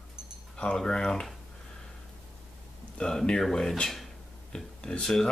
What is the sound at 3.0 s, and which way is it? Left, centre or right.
Speech, centre.